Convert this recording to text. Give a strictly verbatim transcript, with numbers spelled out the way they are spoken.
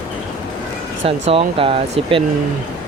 ชั้นสองก็สิเป็น